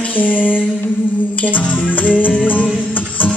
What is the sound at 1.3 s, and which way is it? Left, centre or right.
Music, left.